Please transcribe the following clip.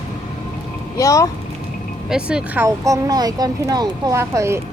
เดี๋ยวไปซื้อข้าวกล่องน้อยก่อนพี่น้อง เพราะว่าข่อย